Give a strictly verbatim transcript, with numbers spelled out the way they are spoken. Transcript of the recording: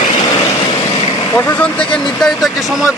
প্রশাসন থেকে নির্ধারিত একটি সময়।